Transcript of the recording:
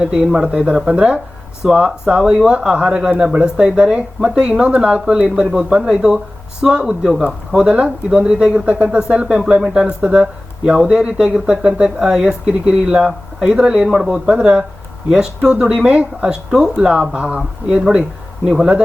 ಏನು ಮಾಡ್ತಾ ಇದ್ದಾರಪ್ಪ ಅಂದ್ರೆ ಸಾವಯವ ಆಹಾರಗಳನ್ನು ಬಳಸ್ತಾ ಇದ್ದಾರೆ. ಮತ್ತೆ ಇನ್ನೊಂದು ನಾಲ್ಕರಲ್ಲಿ ಏನು ಬರಿಬೋದಪ್ಪ ಅಂದ್ರೆ ಇದು ಸ್ವ ಉದ್ಯೋಗ, ಹೌದಲ್ಲ? ಇದೊಂದು ರೀತಿಯಾಗಿರ್ತಕ್ಕಂಥ ಸೆಲ್ಫ್ ಎಂಪ್ಲಾಯ್ಮೆಂಟ್ ಅನಿಸ್ತದ. ಯಾವುದೇ ರೀತಿಯಾಗಿರ್ತಕ್ಕಂಥ ಕಿರಿಕಿರಿ ಇಲ್ಲ. ಐದರಲ್ಲಿ ಏನು ಮಾಡ್ಬೋದಪ್ಪ ಅಂದ್ರೆ ಎಷ್ಟು ದುಡಿಮೆ ಅಷ್ಟು ಲಾಭ. ಏನು ನೋಡಿ, ನೀವು ಹೊಲದ.